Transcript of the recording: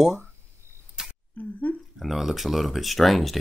I know it looks a little bit strange to